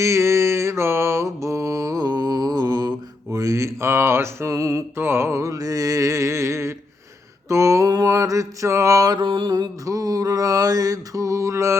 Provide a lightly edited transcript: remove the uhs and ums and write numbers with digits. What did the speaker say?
রব ওই আসন তলে। তোমার চরণ ধুলায় ধুলায়।